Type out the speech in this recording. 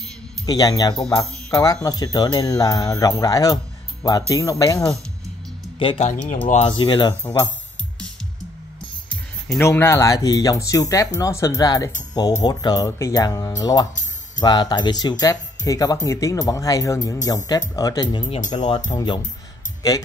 Cái dàn nhạc của các bác nó sẽ trở nên là rộng rãi hơn và tiếng nó bén hơn, kể cả những dòng loa JBL vân vân. Thì nôm na lại thì dòng siêu treble nó sinh ra để phục vụ hỗ trợ cái dàn loa, và tại vì siêu treble khi các bác nghe tiếng nó vẫn hay hơn những dòng treble ở trên những dòng cái loa thông dụng. Kể.